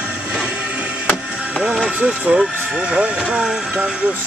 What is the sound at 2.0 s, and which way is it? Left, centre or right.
Speech, right.